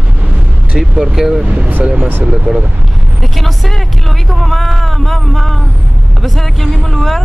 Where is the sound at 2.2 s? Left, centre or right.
Centre.